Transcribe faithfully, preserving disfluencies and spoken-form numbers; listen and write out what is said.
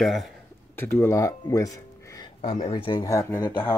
Uh, to do a lot with um, everything happening at the house.